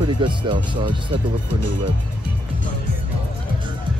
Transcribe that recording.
Pretty good still, so I just have to look for a new lip.